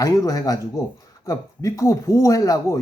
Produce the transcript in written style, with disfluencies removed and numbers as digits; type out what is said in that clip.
양유로 해가지고 그러니까 믿고 보호하려고.